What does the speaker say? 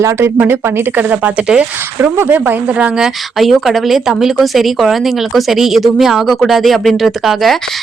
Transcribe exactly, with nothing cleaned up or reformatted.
எல்லா ட்ரீட்மெண்ட்டையும் பண்ணிட்டு இருக்கிறத பார்த்துட்டு ரொம்பவே பயந்துடுறாங்க. ஐயோ கடவுளே, தமிழுக்கும் சரி குழந்தைங்களுக்கும் சரி எதுவுமே ஆகக்கூடாது அப்படின்றதுக்காக.